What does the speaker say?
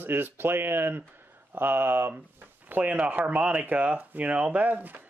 Is playing a harmonica, you know, that.